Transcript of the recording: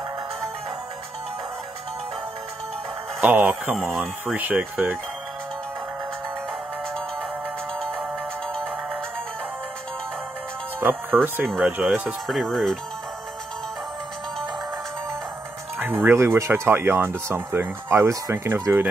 Oh, come on. Free shake fake. Stop cursing, Regice. That's pretty rude. I really wish I taught Yawn to something. I was thinking of doing